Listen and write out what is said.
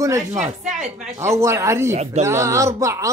مع الشيخ سعد، مع الشيخ أول عريف. عبد الله. لا أربع.